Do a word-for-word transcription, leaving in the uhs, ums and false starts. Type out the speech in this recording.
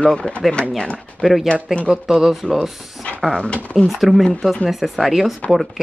Vlog de mañana. Pero ya tengo todos los um, instrumentos necesarios porque